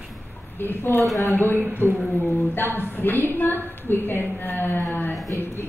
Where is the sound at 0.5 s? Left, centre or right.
Left.